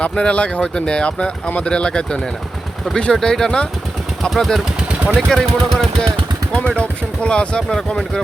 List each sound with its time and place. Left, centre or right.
0.0 s speech: centre